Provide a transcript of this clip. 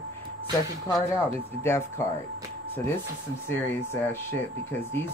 Second card out is the Death card. So this is some serious ass shit because these